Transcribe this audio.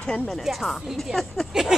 10 minutes, huh? Yes, he did.